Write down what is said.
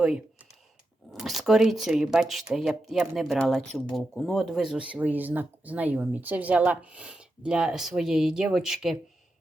З корицею, бачите, я б не брала цю булку. Ну, от везу свої знайомі. Це взяла для своєї дівчинки.